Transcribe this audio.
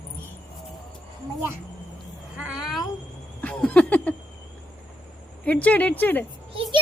అమ్మయ్య. హాయ్. ఇటు చూడు, ఇటు చూడు.